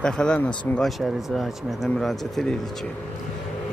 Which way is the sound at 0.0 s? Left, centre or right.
Centre.